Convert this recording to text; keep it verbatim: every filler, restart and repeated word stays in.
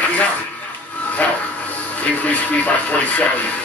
Up. Health. Increase speed by forty-seven.